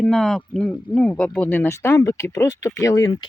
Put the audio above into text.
Ну, або не на штамбики, просто п'ялинки.